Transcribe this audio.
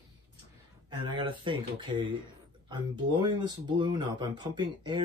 And I gotta think, okay, I'm blowing this balloon up, I'm pumping air.